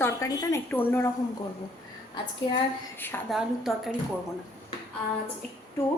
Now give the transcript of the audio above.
তরকারিটা না একটু অন্যরকম করব। আজকে আর সাদা আলুর তরকারি করব না, আজ একটু।